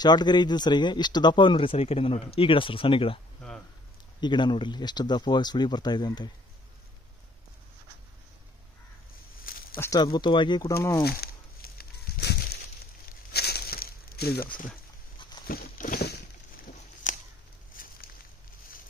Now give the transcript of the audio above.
Short ಗರಿ ಇದ್ದು sir. ಈಗ ಇಷ್ಟು ದಪ್ಪ ನೋಡ್ರಿ ಸರ್, ಈ ಕಡೆಯಿಂದ ನೋಡ್ರಿ ಈ ಗಿಡ ಸರ್, ಸಣ್ಣ ಗಿಡ, ಈ ಗಿಡ ನೋಡ್ರಿ ಎಷ್ಟು ದಪ್ಪವಾಗಿ ಸುಳಿ ಬರ್ತಾ ಇದೆ ಅಂತ. ಅಷ್ಟು ಅದ್ಭುತವಾಗಿ ಕೂಡ ಇಳಿದಾವೆ ಸರ್.